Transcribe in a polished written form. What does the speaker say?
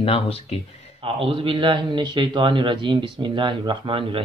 ना हो सके। अऊज़ु बिल्लाहि मिनश शैतानिर रजीम, बिस्मिल्लाहिर्रहमानिर्रहीम।